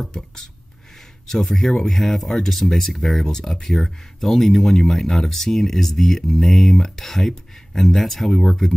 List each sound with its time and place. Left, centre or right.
0.0 s speech: centre